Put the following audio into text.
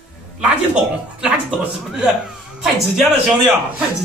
垃圾桶，垃圾桶是不是太直接了，兄弟啊？太直。